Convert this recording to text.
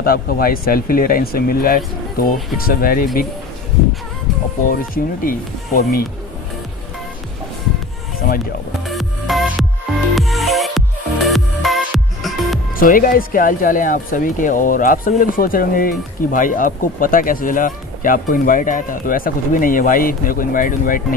आपका भाई सेल्फी ले रहा है, इनसे मिल रहा है, तो it's a very big opportunity for me, समझ जाओ। सो ये गाइस, क्या हाल चाल है आप सभी के। और आप सभी लोग सोच रहे होंगे कि भाई आपको पता कैसे चला कि आपको इनवाइट आया था, तो ऐसा कुछ भी नहीं है भाई, मेरे को इनवाइट नहीं।